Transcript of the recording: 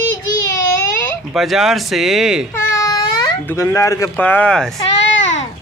दीजिए। बाजार से? हाँ। दुकानदार के पास? हाँ।